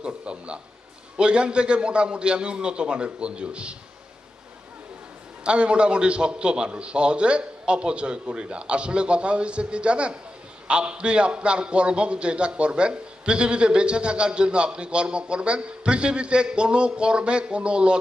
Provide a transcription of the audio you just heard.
করতাম না। ওইখান থেকে মোটামুটি আমি উন্নত মানের কঞ্জুস, আমি মোটামুটি শক্ত মানুষ, সহজে অপচয় করি না। আসলে কথা হয়েছে কি জানেন, আপনি আপনার কর্ম যেটা করবেন, পৃথিবীতে বেঁচে থাকার জন্য আপনি কর্ম করবেন। পৃথিবীতে কোনো কর্মে কোনো